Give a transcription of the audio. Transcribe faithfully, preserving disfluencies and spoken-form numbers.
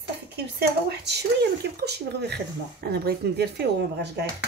صافي كيوسعوا واحد شوية، ما كيبقاوش يبغيو يخدموا. أنا بغيت ندير فيه وما بغاش كاع.